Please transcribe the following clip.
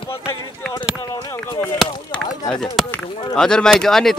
हजुर हजुर माइजू, अनि।